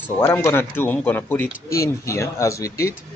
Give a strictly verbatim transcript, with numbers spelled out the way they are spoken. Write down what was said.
So what I'm gonna do, I'm gonna put it in here as we did.